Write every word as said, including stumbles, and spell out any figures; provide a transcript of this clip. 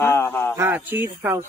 हाँ हाँ हाँ, चीज खाओ।